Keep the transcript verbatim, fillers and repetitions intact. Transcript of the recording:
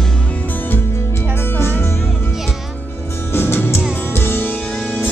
You having fun? Yeah.